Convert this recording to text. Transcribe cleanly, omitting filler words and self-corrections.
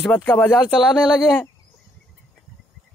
रिश्वत का बाजार चलाने लगे हैं।